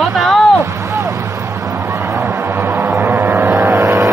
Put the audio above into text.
Tao!